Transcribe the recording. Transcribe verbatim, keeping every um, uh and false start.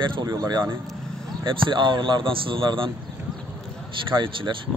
Dert oluyorlar yani. Hepsi ağrılardan, sızılardan şikayetçiler.